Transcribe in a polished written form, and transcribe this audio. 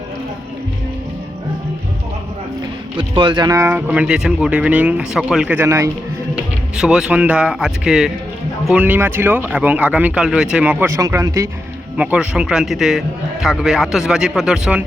উৎপল জানা কমেন্ট দিয়েছেন, good evening, সকলকে জানাই শুভ সন্ধ্যা। আজকে পূর্ণিমা ছিল এবং আগামীকাল রয়েছে মকর সংক্রান্তি। মকর সংক্রান্তিতে থাকবে আতশবাজির প্রদর্শন।